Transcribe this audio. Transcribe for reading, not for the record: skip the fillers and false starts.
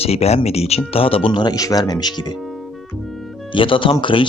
Beğenmediği için daha da bunlara iş vermemiş gibi. Ya da tam kraliçe.